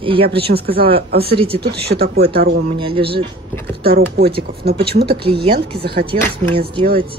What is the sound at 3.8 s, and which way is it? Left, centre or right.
Speech, right.